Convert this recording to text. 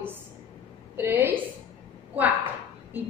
3, 4.